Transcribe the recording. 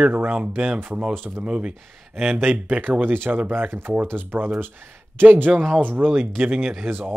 Around Bim for most of the movie, and they bicker with each other back and forth as brothers. Jake Gyllenhaal's really giving it his all.